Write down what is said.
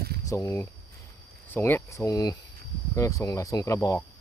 ทรงเนี้ยทรง ก็เรียกทรงอะไรทรงกระบอก